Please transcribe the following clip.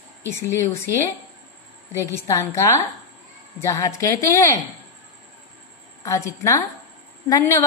इसलिए उसे रेगिस्तान का जहाज कहते हैं। आज इतना, धन्यवाद।